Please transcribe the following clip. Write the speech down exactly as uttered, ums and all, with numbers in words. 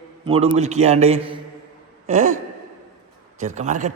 മൂടും കുലുക്കിയാണ്ട്. ഏ ചെറുക്കന്മാരൊക്കെ.